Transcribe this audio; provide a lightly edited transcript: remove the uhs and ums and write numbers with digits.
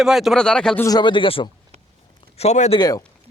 ভাই, তোমরা যারা খেলতেছো সবাই এদিকে আসো, সবাই এদিকে আও।